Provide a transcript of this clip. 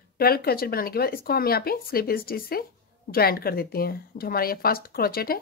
12 crochet बनाने के बाद इसको हम यहाँ पे स्लिप स्टिच से ज्वाइंट कर देते हैं। जो हमारा ये फर्स्ट क्रोचेट है।